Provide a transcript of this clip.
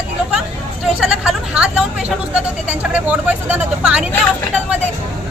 ती लोक स्ट्रेचरला खालून हात लावून पेशंट उचलत होते. त्यांच्याकडे वॉर्ड बॉय सुद्धा नव्हते. पाणी नाही हॉस्पिटलमध्ये.